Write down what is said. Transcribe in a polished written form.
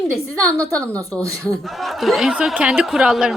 Şimdi size anlatalım nasıl olacağını. Dur en son kendi kurallarımızı.